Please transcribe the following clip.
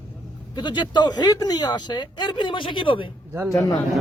কিন্তু যে তাওহীদ নিয়ে আসে এর বিনিময়ে সে কি পাবে? জান্নাত।